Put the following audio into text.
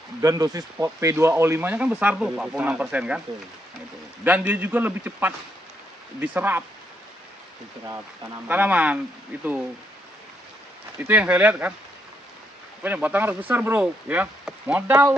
Dan dosis P2O5-nya kan besar tuh, 46% kan. Betul. Nah, itu. Dan dia juga lebih cepat diserap tanaman. Tanaman itu. Itu yang saya lihat kan. Pokoknya batang harus besar, bro, ya. Modal.